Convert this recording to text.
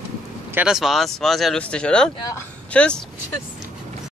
Ja, das war's. War sehr lustig, oder? Ja. Tschüss. Tschüss.